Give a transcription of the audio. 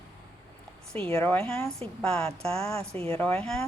450 บาทจ้า